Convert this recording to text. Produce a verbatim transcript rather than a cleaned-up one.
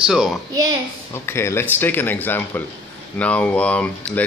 So, Yes. okay, let's take an example. Now, um, let